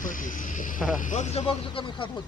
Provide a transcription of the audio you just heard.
होती. बघ बघ करून खात होती.